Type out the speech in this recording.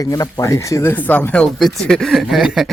എങ്ങനെ പഠിച്ചത്, സമയം ഒപ്പിച്ച്?